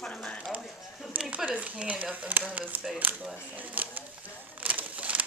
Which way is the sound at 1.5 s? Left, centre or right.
Right.